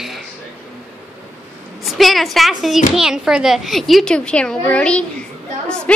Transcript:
Spin as fast as you can for the YouTube channel, Brody. Spin.